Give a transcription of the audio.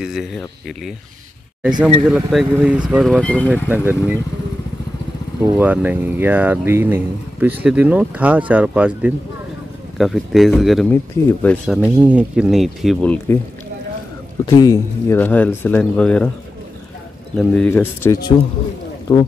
चीज़ें हैं आपके लिए। ऐसा मुझे लगता है कि भाई इस बार वाकरो में इतना गर्मी हुआ नहीं या दी नहीं। पिछले दिनों था 4-5 दिन काफ़ी तेज़ गर्मी थी, वैसा नहीं है कि नहीं थी बोल के, तो थी। ये रहा एलसी लाइन वगैरह, गांधी जी का स्टेचू। तो।